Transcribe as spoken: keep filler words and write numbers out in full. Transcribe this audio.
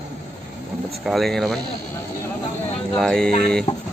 Mantap sekali ini teman. Mulai.